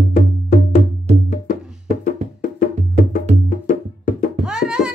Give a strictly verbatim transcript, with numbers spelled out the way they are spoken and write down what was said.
हर.